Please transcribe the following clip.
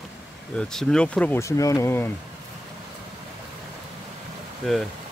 예, 집 옆으로 보시면은, 예,